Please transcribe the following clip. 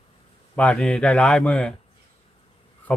บาดนี้ได้หลายมื้อ เขา